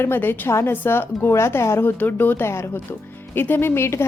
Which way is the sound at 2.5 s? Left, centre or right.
Left.